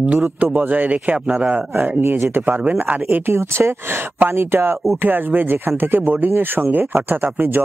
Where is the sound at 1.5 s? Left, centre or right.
Right.